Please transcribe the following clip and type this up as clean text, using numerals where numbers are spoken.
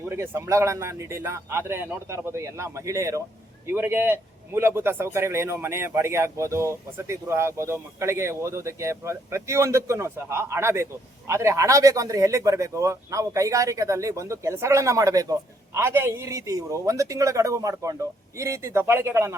ಇವರಿಗೆ ಸಂಬಳಗಳನ್ನ ನೀಡಿಲ್ಲ. ಆದ್ರೆ ನೋಡ್ತಾ ಇರ್ಬೋದು, ಎಲ್ಲ ಮಹಿಳೆಯರು. ಇವರಿಗೆ ಮೂಲಭೂತ ಸೌಕರ್ಯಗಳೇನು, ಮನೆ ಬಾಡಿಗೆ ಆಗ್ಬೋದು, ವಸತಿ ಗೃಹ ಆಗ್ಬೋದು, ಮಕ್ಕಳಿಗೆ ಓದೋದಕ್ಕೆ ಪ್ರತಿಯೊಂದಕ್ಕೂ ಸಹ ಹಣ ಬೇಕು. ಆದ್ರೆ ಹಣ ಬೇಕು ಅಂದ್ರೆ ಎಲ್ಲಿಗೆ ಬರಬೇಕು? ನಾವು ಕೈಗಾರಿಕೆದಲ್ಲಿ ಬಂದು ಕೆಲಸಗಳನ್ನ ಮಾಡಬೇಕು. ಆದ್ರೆ ಈ ರೀತಿ ಇವರು ಒಂದು ತಿಂಗಳ ಗಡುವು ಮಾಡಿಕೊಂಡು ಈ ರೀತಿ ದಬ್ಬಾಳಿಕೆಗಳನ್ನ.